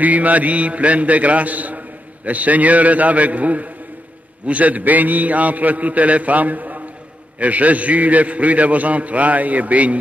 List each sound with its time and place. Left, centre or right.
0.0 s a man's voice: right